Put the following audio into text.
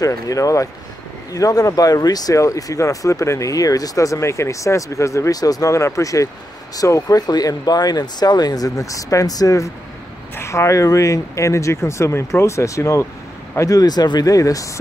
Term, you know, like you're not going to buy a resale if you're going to flip it in a year. It just doesn't make any sense because the resale is not going to appreciate so quickly, and buying and selling is an expensive, tiring, energy consuming process. You know, I do this every day. There's